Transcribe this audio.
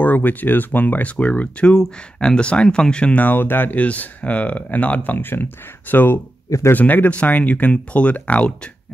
Which is 1 by square root 2, and the sine function now, that is an odd function. So if there's a negative sign, you can pull it out.